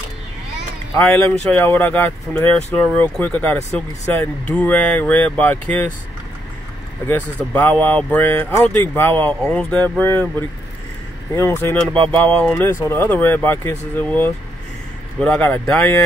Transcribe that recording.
All right, let me show y'all what I got from the hair store real quick. I got a silky satin do-rag, Red by Kiss. I guess it's the Bow Wow brand. I don't think Bow Wow owns that brand, but he don't say nothing about Bow Wow on this. On the other Red by Kisses it was. But I got a Diane.